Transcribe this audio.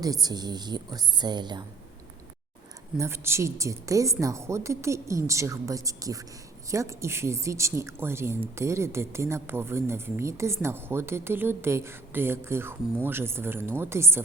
Її оселя. Навчіть дітей знаходити інших батьків. Як і фізичні орієнтири, дитина повинна вміти знаходити людей, до яких може звернутися.